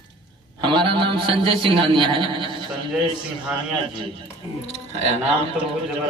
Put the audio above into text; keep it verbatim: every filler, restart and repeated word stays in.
हमारा नाम संजय सिंघानिया है। संजय सिंघानिया जी, नाम तो बहुत।